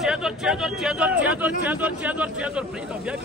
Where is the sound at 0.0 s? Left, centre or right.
Centre.